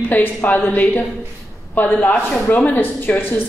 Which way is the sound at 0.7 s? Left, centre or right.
Left.